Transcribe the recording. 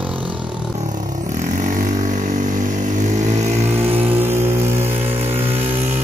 (no speech)